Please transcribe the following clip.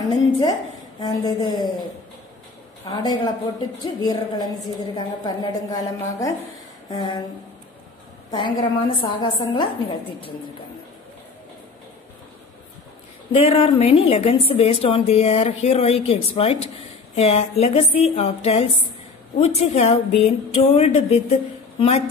அணிஞ்ச அந்த இது ஆடைகளை போட்டுட்டு வீரர்கள் என்ன செய்திருக்காங்க? பன்னெடுங்காலமாக பயங்கரமான சாகசங்களை நிகழ்த்திட்டு இருந்திருக்காங்க. There are many legends based on their heroic exploit, a legacy of tales which have been told with much.